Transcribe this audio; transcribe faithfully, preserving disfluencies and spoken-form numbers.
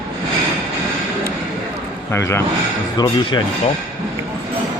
Także zdrowiusieńko.